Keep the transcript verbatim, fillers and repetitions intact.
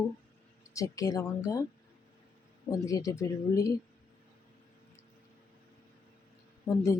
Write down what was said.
ಚಕ್ಕೆ ಲವಂಗ, ಒಂದು ಗೆಡ್ಡೆ ಬೆಳ್ಳುಳ್ಳಿ, ಒಂದು.